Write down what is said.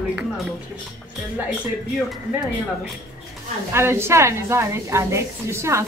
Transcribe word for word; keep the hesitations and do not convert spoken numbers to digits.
Légumes à notre. C'est là et c'est bio, mais rien là-bas. Alors, je suis à la maison avec Alex. Je suis en